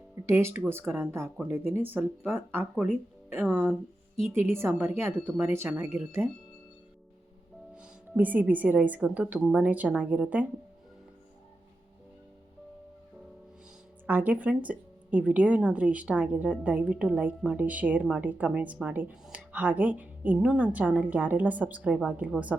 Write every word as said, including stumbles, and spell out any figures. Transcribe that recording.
ಟೇಸ್ಟ್ಗೋಸ್ಕರ ಅಂತ ಹಾಕ್ಕೊಂಡಿದ್ದೀನಿ. ಸ್ವಲ್ಪ ಹಾಕ್ಕೊಳ್ಳಿ, ಈ ತಿಳಿ ಸಾಂಬಾರಿಗೆ ಅದು ತುಂಬಾ ಚೆನ್ನಾಗಿರುತ್ತೆ. ಬಿಸಿ ಬಿಸಿ ರೈಸ್ಗಂತೂ ತುಂಬಾ ಚೆನ್ನಾಗಿರುತ್ತೆ. ಹಾಗೆ ಫ್ರೆಂಡ್ಸ್, ಈ ವಿಡಿಯೋ ಏನಾದರೂ ಇಷ್ಟ ಆಗಿದರೆ ದಯವಿಟ್ಟು ಲೈಕ್ ಮಾಡಿ, ಶೇರ್ ಮಾಡಿ, ಕಮೆಂಟ್ಸ್ ಮಾಡಿ. ಹಾಗೆ ಇನ್ನೂ ನನ್ನ ಚಾನಲ್ಗೆ ಯಾರೆಲ್ಲ ಸಬ್ಸ್ಕ್ರೈಬ್ ಆಗಿಲ್ವೋ ಸಬ್.